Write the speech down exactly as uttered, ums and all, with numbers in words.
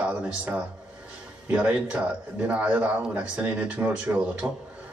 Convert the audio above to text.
Qaadanaysaa yareynta dhinacyada aan wanaagsanayn ee technologyga wadato.